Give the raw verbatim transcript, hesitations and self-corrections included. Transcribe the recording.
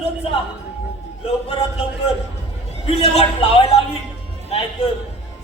जा. लवकरात लवकर विल्हेवाट लावायला हवी, नाहीतर.